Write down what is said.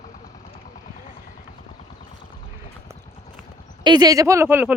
এই যে, এই যে, follow follow follow.